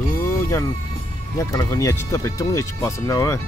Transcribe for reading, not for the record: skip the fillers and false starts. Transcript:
Nyob California tsis tuaj pem roob tsis pom snow.